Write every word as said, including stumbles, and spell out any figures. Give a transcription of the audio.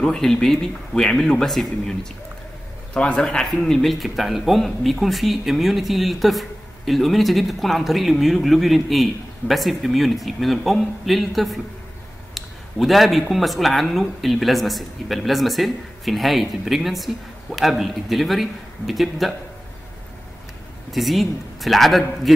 يروح لل baby ويعمل له passive immunity. طبعا زي ما إحنا عارفين ان ال milk بتاع الام بيكون فيه immunity للطفل، ال immunity دي بتكون عن طريق ال immunoglobulin A، passive immunity من الام للطفل، وده بيكون مسؤول عنه ال plasma cell. يبقى ال plasma cell في نهاية ال pregnancy وقبل الدليفري بتبدا تزيد في العدد.